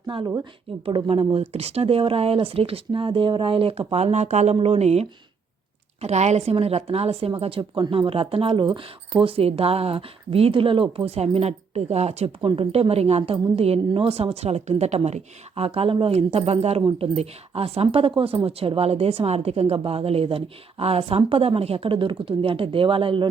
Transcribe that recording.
రత్నాలు ఇప్పుడు మనము శ్రీకృష్ణదేవరాయల యొక్క పాలనా కాలంలోనే రాయలసీమని రత్నాల సీమగా చెప్పుకుంటున్నాము. రత్నాలు పోసి వీధులలో పోసి అమ్మినట్టుగా చెప్పుకుంటుంటే మరి ఇంక అంతకుముందు ఎన్నో సంవత్సరాల క్రిందట మరి ఆ కాలంలో ఎంత బంగారం ఉంటుంది. ఆ సంపద కోసం వచ్చాడు. వాళ్ళ దేశం ఆర్థికంగా బాగలేదని. ఆ సంపద మనకి ఎక్కడ దొరుకుతుంది అంటే దేవాలయాల్లో.